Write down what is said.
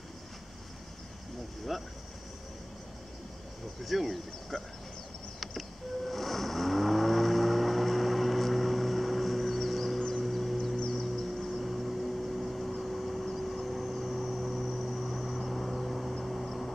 まずは60ミリでいくか。